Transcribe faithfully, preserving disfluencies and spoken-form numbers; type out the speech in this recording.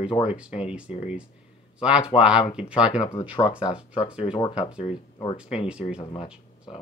Or the Xfinity Series. So that's why I haven't kept tracking up the trucks as Truck Series or Cup Series or Xfinity Series as much. So.